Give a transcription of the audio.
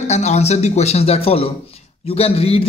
And answer the questions that follow. You can read